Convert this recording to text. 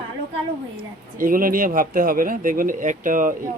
কালো কালো হয়ে যাচ্ছে। এগুলো নিয়ে ভাবতে হবে না, দেখবেন একটা।